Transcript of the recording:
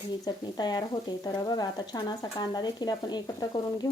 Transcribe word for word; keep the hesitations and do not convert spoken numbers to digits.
ही चटणी तयार होते. तर बघा, आता छान असा कांदा देखील आपण एकत्र करून घेऊ.